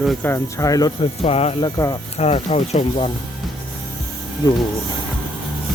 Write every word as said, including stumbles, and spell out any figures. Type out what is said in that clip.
โดยการใช้รถไฟฟ้าแล้วก็ค่าเข้าชมวัง อยู่